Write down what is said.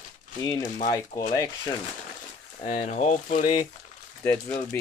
in my collection, and hopefully that will be